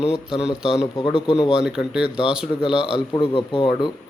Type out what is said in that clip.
తనను తాను పొగడుకొను వానికంటే దాసుడు గల అల్పుడు గొప్పవాడు.